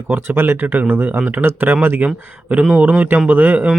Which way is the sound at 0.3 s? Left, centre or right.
Right.